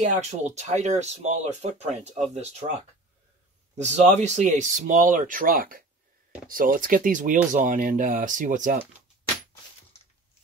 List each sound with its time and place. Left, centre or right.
0.0 s speech: right
3.7 s speech: right